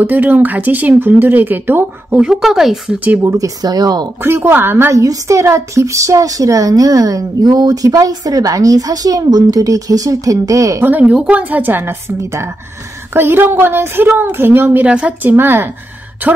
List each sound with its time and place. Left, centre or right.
0.0 s speech: right
2.1 s speech: centre
3.2 s speech: right
4.2 s a woman's voice: right
4.9 s a woman's voice: right
10.8 s speech: right
12.2 s a woman's voice: right
14.9 s speech: centre
15.2 s a woman's voice: right